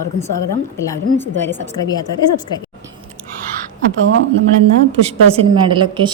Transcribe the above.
എല്ലാവർക്കും സ്വാഗതം. എല്ലാവരും ഇതുവരെ സബ്സ്ക്രൈബ് ചെയ്യാത്തവരെ സബ്സ്ക്രൈബ്. അപ്പോൾ നമ്മളിന്ന് പുഷ്പ സിനിമയുടെ ലൊക്കേഷൻ.